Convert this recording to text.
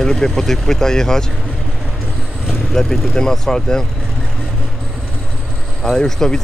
Nie lubię po tych płytach jechać. Lepiej tu tym asfaltem. Ale już to widzę.